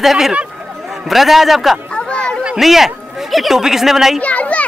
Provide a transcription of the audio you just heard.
है फिर व्रत है आज आपका? नहीं है? टोपी किसने बनाई?